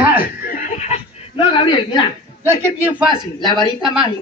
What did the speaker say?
No, Gabriel, mira, no es que es bien fácil, la varita mágica.